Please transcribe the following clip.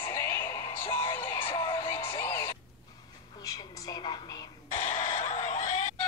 Name? Charlie, Charlie, Charlie. You shouldn't say that name.